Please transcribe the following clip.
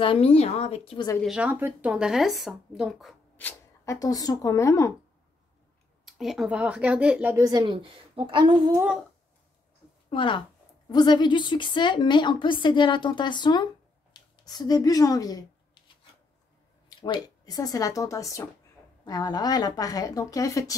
Amis, hein, avec qui vous avez déjà un peu de tendresse. Donc, attention quand même. Et on va regarder la deuxième ligne. Donc, à nouveau, voilà. Vous avez du succès, mais on peut céder à la tentation ce début janvier. Oui, et ça, c'est la tentation. Et voilà, elle apparaît. Donc, il y a effectivement